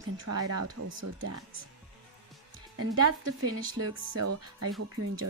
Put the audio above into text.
Can try it out also that. And that's the finished look, so I hope you enjoyed.